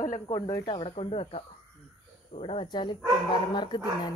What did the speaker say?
വല്ലതും കൊണ്ടുപോയിട്ട് അവിടെ കൊണ്ട് വെക്കാം. ഇവിടെ വെച്ചാൽ കുമ്പാരന്മാർക്ക് തിന്നാൻ.